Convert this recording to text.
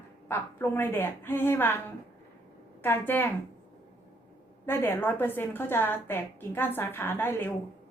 ปรับลงในแดดให้วาง กลางแจ้ง ได้แดด100%เขาจะแตกกิ่งก้านสาขาได้เร็ว